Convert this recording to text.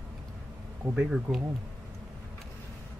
Go big or go home.